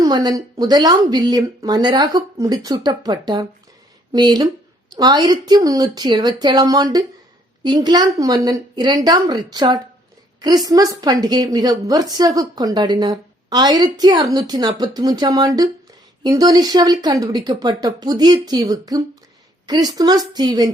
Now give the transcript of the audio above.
மன்னன் முதலாம் வில்லியம் மன்னராக முடிசூட்டப்பட்டார். மேலும் 1377ஆம் ஆண்டு இங்கிலாந்து மன்னன் இரண்டாம் ரிச்சார்ட் கிறிஸ்துமஸ் பண்டிகை மிக விமர்சையாக கொண்டாடினார். 1643ஆம் ஆண்டு இந்தோனேஷியாவில் கண்டுபிடிக்கப்பட்ட புதிய தீவுக்கு கிறிஸ்துமஸ் தீவு.